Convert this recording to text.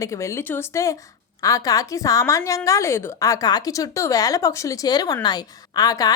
వెళ్ళి చూస్తే ఆ కాకి సామాన్యంగా లేదు. ఆ కాకి చుట్టూ వేల పక్షులు చేరి ఉన్నాయి. ఆ కాకి.